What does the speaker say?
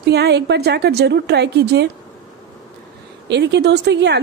यहाँ एक बार जाकर जरूर ट्राई कीजिए। ये देखिए दोस्तों, ये आलू।